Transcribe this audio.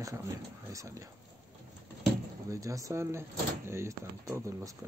Mira, ahí salió. Entonces ya sale y ahí están todos los.